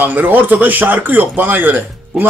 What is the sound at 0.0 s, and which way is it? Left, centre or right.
Speech, right.